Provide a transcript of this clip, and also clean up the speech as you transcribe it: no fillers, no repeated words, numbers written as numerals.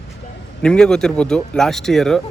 ನಿಮಗೆ ಗೊತ್ತಿರ್ಬೋದು, last year.